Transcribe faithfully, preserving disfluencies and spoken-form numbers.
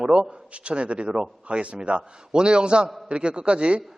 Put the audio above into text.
추천해 드리도록 하겠습니다. 오늘 영상 이렇게 끝까지.